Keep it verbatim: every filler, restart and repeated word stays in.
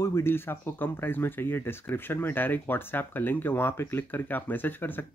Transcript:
कोई भी डील्स आपको कम प्राइस में चाहिए, डिस्क्रिप्शन में डायरेक्ट व्हाट्सएप का लिंक है, वहाँ पे क्लिक करके आप मैसेज कर सकते हैं।